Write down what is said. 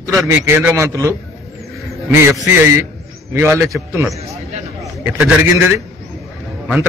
చెప్తున్నారు మీ కేంద్ర మంత్రులు, మీ ఎఫ్సిఐ, మీ వాళ్ళే చెప్తున్నారు. ఎట్లా జరిగింది అది?